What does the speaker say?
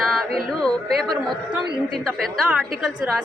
వీళ్ళు పేపర్ మొత్తం ఇంత ఇంత పెద్ద ఆర్టికల్స్ రాసి.